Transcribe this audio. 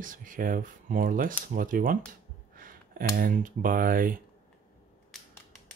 We have more or less what we want, and by